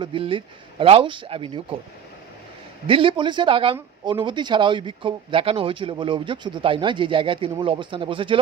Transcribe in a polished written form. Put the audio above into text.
দিল্লির রাউস avenue court. Delhi পুলিশের আগাম অনুমতি ছাড়া ওই বিক্ষোভ দেখানো হয়েছিল বলে অভিযোগ। শুধু তাই নয়, যে জায়গায় তৃণমূল অবস্থানে বসেছিল।